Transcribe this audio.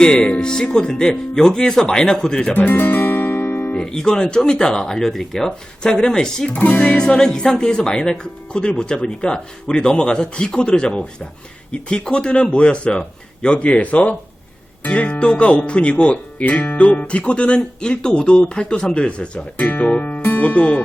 이게 C 코드인데 여기에서 마이너 코드를 잡아야 돼요. 예, 이거는 좀 이따가 알려드릴게요. 자, 그러면 C 코드에서는 이 상태에서 마이너 코드를 못 잡으니까 우리 넘어가서 D 코드를 잡아봅시다. 이 D 코드는 뭐였어요? 여기에서 1도가 오픈이고 1도, D 코드는 1도, 5도, 8도, 3도였었죠. 1도, 5도,